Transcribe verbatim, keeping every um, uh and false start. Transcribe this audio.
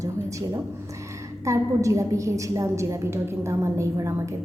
হয়েছিল। তারপর জিলাপি খেয়েছিলাম, জিলাপিটাও কিন্তু আমার নেইবার আমাকে।